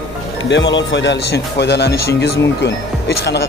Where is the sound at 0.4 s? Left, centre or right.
Left.